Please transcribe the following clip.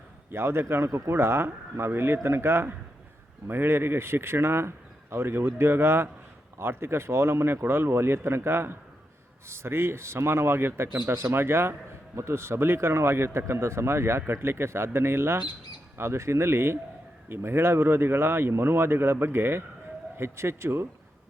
ಯಾವುದೇ ಕಾರಣಕ್ಕೂ ಕೂಡ ನಾವು ಎಲ್ಲಿಯ ತನಕ ಮಹಿಳೆಯರಿಗೆ ಶಿಕ್ಷಣ, ಅವರಿಗೆ ಉದ್ಯೋಗ, ಆರ್ಥಿಕ ಸ್ವಾವಲಂಬನೆ ಕೊಡಲ್ವೋ ಅಲ್ಲಿಯ ತನಕ ಸರಿ ಸಮಾನವಾಗಿರ್ತಕ್ಕಂಥ ಸಮಾಜ ಮತ್ತು ಸಬಲೀಕರಣವಾಗಿರ್ತಕ್ಕಂಥ ಸಮಾಜ ಕಟ್ಟಲಿಕ್ಕೆ ಸಾಧ್ಯನೇ ಇಲ್ಲ. ಆ ದೃಷ್ಟಿಯಲ್ಲಿ ಈ ಮಹಿಳಾ ವಿರೋಧಿಗಳ, ಈ ಮನುವಾದಿಗಳ ಬಗ್ಗೆ ಹೆಚ್ಚೆಚ್ಚು.